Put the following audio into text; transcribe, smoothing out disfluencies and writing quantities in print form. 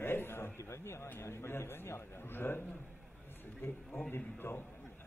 Qui va venir, hein, il y a un cheval qui va venir là. Tout jeune, c'était en débutant.